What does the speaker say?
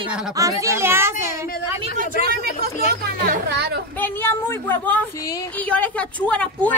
Así le hace. A mí con Chugar me costó ganar. Raro. Venía muy huevón. Sí. Y yo le decía, Chugar, apúrate.